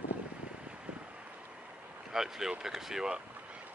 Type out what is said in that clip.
Hopefully we'll pick a few up.